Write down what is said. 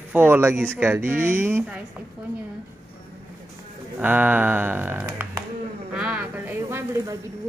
A4 lagi sekali. Saiz A4-nya. Ah, kalau A1 boleh bagi dua.